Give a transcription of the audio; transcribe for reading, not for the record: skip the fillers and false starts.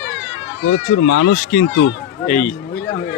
প্রচুর মানুষ কিন্তু এই।